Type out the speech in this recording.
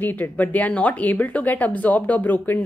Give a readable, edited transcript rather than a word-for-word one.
But they are not able to get absorbed or broken.